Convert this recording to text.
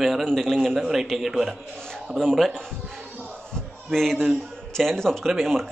വേറെ എന്തെങ്കിലും ഇങ്ങനെ വെറൈറ്റി ഒക്കെ ആയിട്ട് വരാം. അപ്പോൾ നമ്മുടെ ഇത് ചാനൽ സബ്സ്ക്രൈബ് ചെയ്യാൻ മറക്കരുത്.